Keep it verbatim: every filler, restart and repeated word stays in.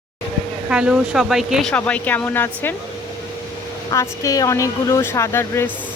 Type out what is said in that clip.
Hello সবাইকে, সবাই কেমন আছেন? আজকে অনেকগুলো সাদা ড্রেস।